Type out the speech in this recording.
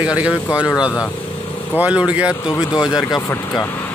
गाड़ी का भी कॉइल उड़ा था, कॉइल उड़ गया तो भी 2000 का फटका।